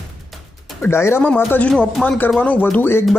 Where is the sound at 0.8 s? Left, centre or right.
Left.